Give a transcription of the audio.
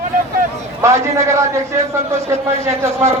माजी नगराध्यक्ष संतोष खेतमाळीस यांच्या स्मरण.